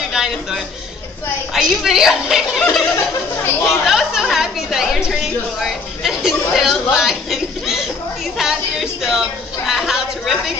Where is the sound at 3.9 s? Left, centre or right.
Centre.